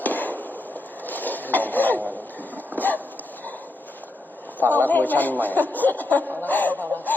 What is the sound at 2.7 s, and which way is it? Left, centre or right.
Dog, left.